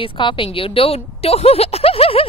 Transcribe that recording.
He's copying you. Don't.